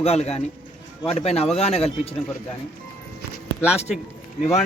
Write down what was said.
రోగాలు కానీ వాటిపైన అవగాహన కల్పించడం కొరకు కానీ ప్లాస్టిక్ నివారణ.